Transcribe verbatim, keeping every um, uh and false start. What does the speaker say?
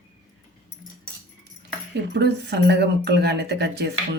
ఇప్పుడు సన్నగా ముక్కలుగానైతే కట్ చేసుకుందాం.